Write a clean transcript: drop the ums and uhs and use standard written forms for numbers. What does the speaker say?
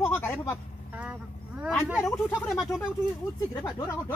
Wakagara ipapo. Handina here kuti utakure matombo ekuti utsigire padhoo rako.